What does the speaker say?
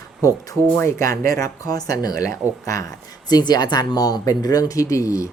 6ถ้วยการได้รับข้อเสนอและโอกาส จริงๆ อาจารย์มองเป็นเรื่องที่ดี